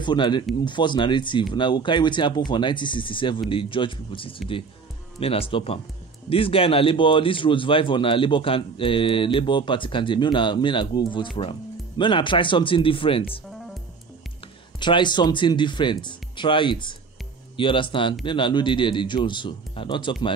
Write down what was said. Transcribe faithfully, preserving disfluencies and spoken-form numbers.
False narrative. Una go carry wetin happen for nineteen sixty-seven dey judge people till today. Make na stop am. This guy na Labour, this Rhodes Vivour na Labour can, uh, Labour Party candidate. Make una make una go vote for am. Make una try something different. Try something different. Try it. You understand? Make una no dey there dey jones so. I don talk my.